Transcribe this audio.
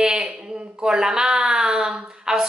con la más